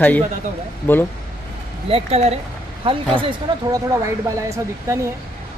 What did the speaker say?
बताता हूँ भाई। बोलो। ब्लैक कलर है, हल्का सा इसको ना थोड़ा थोड़ा वाइट बाल है, ऐसा दिखता नहीं है।